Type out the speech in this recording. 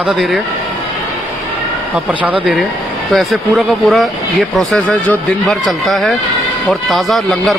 दे रहे हैं, अब प्रसादा दे रहे हैं। तो ऐसे पूरा का पूरा ये प्रोसेस है जो दिन भर चलता है और ताज़ा लंगर।